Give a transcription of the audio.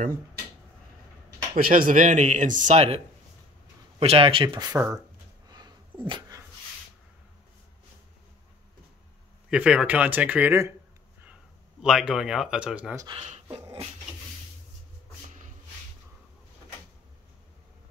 Which has the vanity inside it, which I actually prefer. Your favorite content creator. Light going out, that's always nice.